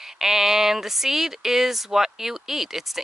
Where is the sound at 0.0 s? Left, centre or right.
Centre.